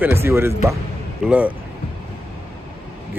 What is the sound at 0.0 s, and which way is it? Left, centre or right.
Speech, centre.